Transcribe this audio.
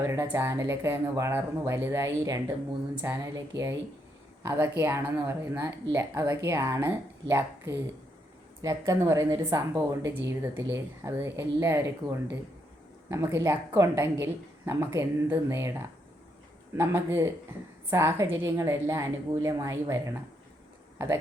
അവരുടെ ചാനലൊക്കെ അങ്ങ് വളർന്ന് വലുതായി രണ്ടും മൂന്നും ചാനലൊക്കെയായി. അതൊക്കെയാണെന്ന് പറയുന്ന അതൊക്കെയാണ് ലക്ക്. ലക്കെന്ന് പറയുന്നൊരു സംഭവമുണ്ട് ജീവിതത്തിൽ, അത് എല്ലാവർക്കും ഉണ്ട്. നമുക്ക് ലക്കുണ്ടെങ്കിൽ നമുക്കെന്തും നേടാം. നമുക്ക് സാഹചര്യങ്ങളെല്ലാം അനുകൂലമായി വരണം. അതൊക്കെ.